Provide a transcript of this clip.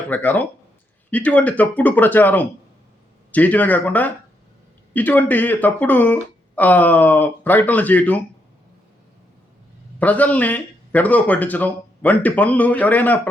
ప్రకారం ఇటువంటి తప్పుడు ప్రచారం చేయటమే కాకుండా ఇటువంటి తప్పుడు ప్రకటనలు చేయటం, ప్రజల్ని పెడదోవ పట్టించడం వంటి పనులు ఎవరైనా.